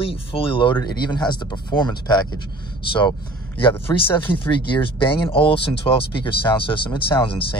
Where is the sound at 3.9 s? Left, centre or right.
Centre.